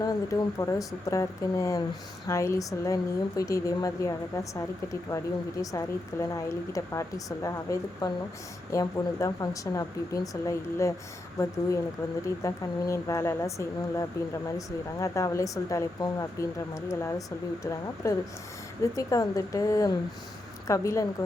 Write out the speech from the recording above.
வந்துட்டு உன் புடவை சூப்பராக இருக்குன்னு அயலி சொல்ல, நீயும் போயிட்டு இதே மாதிரி அழகாக சாரீ கட்டிட்டு வாடி, உங்ககிட்டயே சாரீ இருக்குல்லன்னு அயலிக்கிட்ட பாட்டி சொல்ல, அவள் எதுக்கு பண்ணும், என் பொண்ணுக்கு தான் ஃபங்க்ஷன் அப்படி இப்படின்னு சொல்ல, இல்லை வது எனக்கு வந்துட்டு இதுதான் கன்வீனியன்ட், வேலையெல்லாம் செய்யணும்ல அப்படின்ற மாதிரி சொல்லிடுறாங்க. அதான் அவளே சொல்லிட்டாலே போங்க அப்படின்ற மாதிரி எல்லாரும் சொல்லி விட்டுறாங்க. அப்புறம் ரித்விகா வந்துட்டு கபிலனுக்கு.